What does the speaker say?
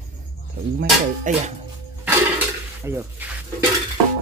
Thử mấy cây. Ây da. Ây da.